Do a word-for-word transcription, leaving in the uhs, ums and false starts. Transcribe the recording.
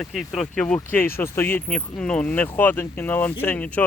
Такий трохи вогкий, що стоїть, ні, ну, не ходить ні на ланце, нічого.